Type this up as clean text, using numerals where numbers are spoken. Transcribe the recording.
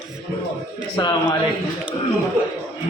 আসসালামু আলাইকুম।